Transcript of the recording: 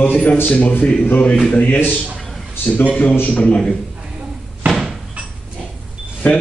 Δόθηκαν σε μορφή δωροεπιταγές σε ντόπιο σούπερ μάρκετ.